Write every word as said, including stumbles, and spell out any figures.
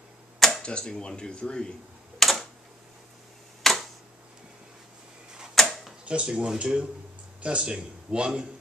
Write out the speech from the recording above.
Testing one, two, three. Testing one, two. Testing one.